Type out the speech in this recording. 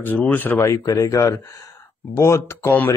ज़रूर सर्वाइव करेगा और बहुत कम।